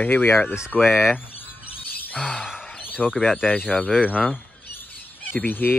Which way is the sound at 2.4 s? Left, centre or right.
Centre.